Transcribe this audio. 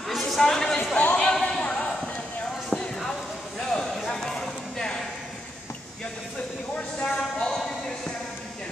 This is how you're gonna play. All of them are up, then they're already there. No, you have to flip them down. You have to flip yours down. All of your discs have to be down.